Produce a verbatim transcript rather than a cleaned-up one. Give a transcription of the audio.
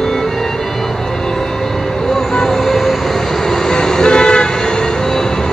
(no speech)